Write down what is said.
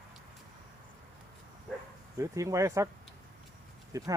หรือทิ้งไว้สัก 15